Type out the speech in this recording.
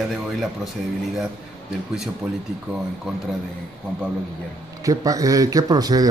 De hoy la procedibilidad del juicio político en contra de Juan Pablo Guillermo. ¿Qué procede?